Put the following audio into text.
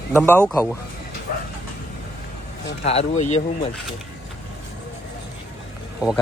લંબા હું ખાવું? સારું, અહીંયા શું મળશે?